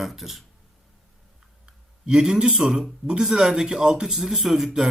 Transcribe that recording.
Yedinci soru, bu dizelerdeki altı çizili sözcükler.